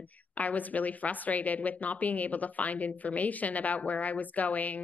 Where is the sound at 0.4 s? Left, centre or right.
Left.